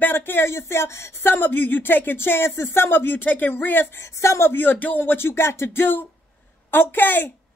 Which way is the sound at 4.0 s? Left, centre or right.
Left.